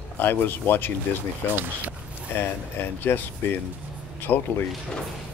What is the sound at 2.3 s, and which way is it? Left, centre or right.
Speech, left.